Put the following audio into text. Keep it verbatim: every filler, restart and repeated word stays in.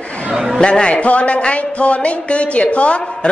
ហ្នឹងហើយ ធម៌នឹងឯង ធម៌នេះគឺជាធម៌។